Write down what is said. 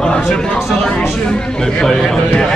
Simple acceleration. I play.